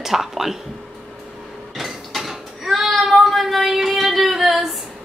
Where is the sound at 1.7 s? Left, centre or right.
Centre.